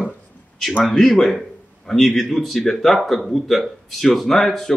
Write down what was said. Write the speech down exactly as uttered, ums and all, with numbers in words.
Чванливые. Они ведут себя так, как будто все знают, все.